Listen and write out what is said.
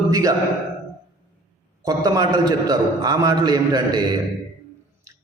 కొద్దిగా కొత్త మాటలు చెప్తారు. ఆ మాటలు ఏమిటంటే,